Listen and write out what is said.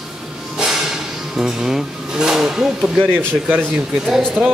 Угу. Вот. Ну, подгоревшая корзинка, это не страшно.